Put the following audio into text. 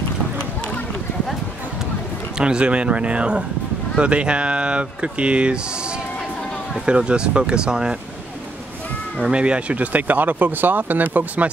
I'm gonna zoom in right now. So they have cookies, if it'll just focus on it. Or maybe I should just take the autofocus off and then focus my.